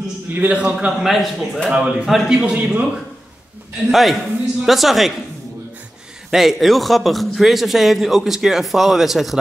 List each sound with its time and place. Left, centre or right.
0.3 s a man's voice: right
1.2 s a man's voice: centre
1.7 s a man's voice: centre
3.9 s a man's voice: centre
6.3 s a man's voice: centre